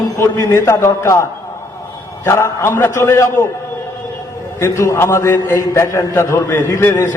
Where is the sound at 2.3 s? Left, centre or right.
Left.